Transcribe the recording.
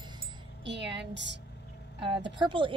And the purple